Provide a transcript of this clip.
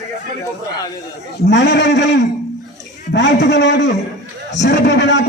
மலரஞ்சலி வாழ்த்துகளோடு சிறப்பு விழா.